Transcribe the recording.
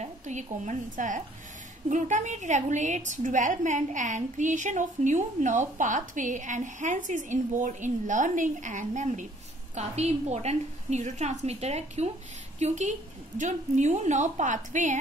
तो ये कॉमन सा है। Glutamate regulates development and creation of new nerve pathway and hence is involved in learning and memory. काफी important neurotransmitter है। क्यों? क्योंकि जो new nerve pathway है।